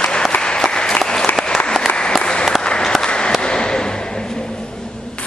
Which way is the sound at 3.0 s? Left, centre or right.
Left.